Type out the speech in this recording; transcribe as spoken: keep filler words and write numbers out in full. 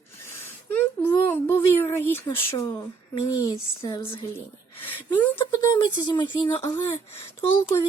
Ну, бо, бо вірогідно, що мені це взагалі ні. Мені то подобається знімати відео, але толку від.